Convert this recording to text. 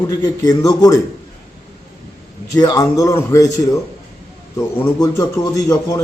কেন্দ্র করে যে আন্দোলন হয়েছিল, তো অনুকূল চক্রবর্তী যখন